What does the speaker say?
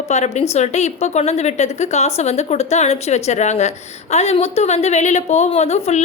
பாரு அப்படின்னு சொல்லிட்டு இப்போ கொண்டு வந்து விட்டதுக்கு காசை வந்து கொடுத்து அனுப்பிச்சி வச்சிடுறாங்க. அது முத்து வந்து வெளியில் போகும்போதும் ஃபுல்லாக.